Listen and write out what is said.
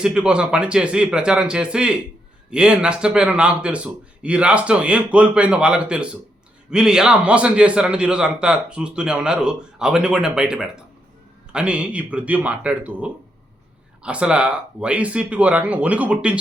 YCP కోసం పనిచేసి ప్రచారం చేసి ఏం నష్టపోయినా నాకు తెలుసు, ఈ రాష్ట్రం ఏం కోల్పోయిందో వాళ్ళకి తెలుసు, వీళ్ళు ఎలా మోసం చేశారనేది ఈరోజు అంతా చూస్తూనే ఉన్నారు, అవన్నీ కూడా నేను బయట పెడతా అని ఈ పృథ్వీ మాట్లాడుతూ అసలు వైసీపీకి ఒక రకంగా వణుకు పుట్టించాడు.